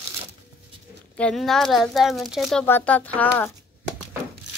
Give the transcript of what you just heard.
गंदा रहता है मुझे तो पता था।